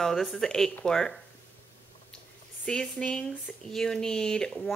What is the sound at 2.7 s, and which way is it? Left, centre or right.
Speech, centre.